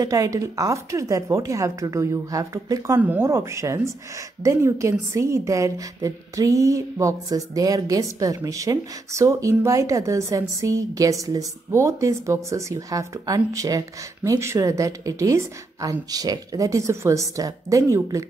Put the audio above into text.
The title. After that, what you have to do, you have to click on more options. Then you can see that the three boxes, they are guest permission. So invite others and see guest list. Both these boxes you have to uncheck. Make sure that it is unchecked. That is the first step. Then you click